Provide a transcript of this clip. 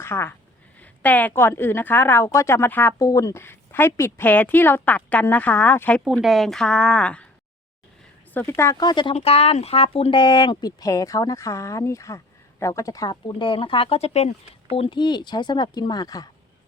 ค่ะ แต่ก่อนอื่นนะคะ เราก็จะมาทาปูนให้ปิดแผลที่เราตัดกันนะคะ ใช้ปูนแดงค่ะ ส่วนพี่ตาก็จะทำการทาปูนแดงปิดแผลเขานะคะนี่ค่ะ เราก็จะทาปูนแดงนะคะ ก็จะเป็นปูนที่ใช้สำหรับกินหมากค่ะ